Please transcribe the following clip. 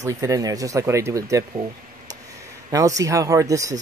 Fit in there. It's just like what I did with Deadpool. Now let's see how hard this is.